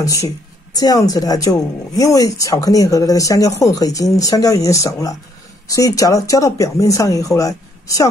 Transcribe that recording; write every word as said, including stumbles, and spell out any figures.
去，这样子呢，就因为巧克力和那个香蕉混合，已经香蕉已经熟了，所以浇到浇到表面上以后呢，效。